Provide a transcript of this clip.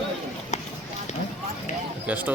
Guest.